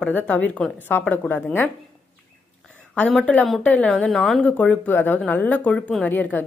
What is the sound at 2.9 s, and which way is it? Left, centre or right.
Speech, left.